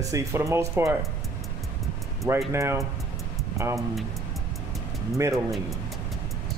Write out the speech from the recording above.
See, for the most part, right now, I'm middling.